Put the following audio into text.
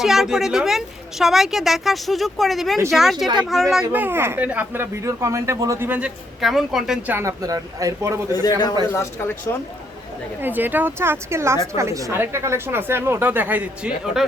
Share করে দিবেন, সবাইকে দেখার সুযোগ করে দিবেন, যার যেটা ভালো লাগবে। হ্যাঁ, আপনারা ভিডিওর কমেন্টে বলে দিবেন যে কেমন কন্টেন্ট চান আপনারা এর পরবর্তীতে। এই যে এটা আমাদের লাস্ট কালেকশন। এই যে এটা হচ্ছে আজকের লাস্ট কালেকশন। আরেকটা কালেকশন আছে, আমি ওটাও দেখাই দিচ্ছি। ওটা।